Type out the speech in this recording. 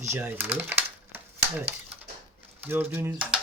Rica ediyorum. Evet. Gördüğünüz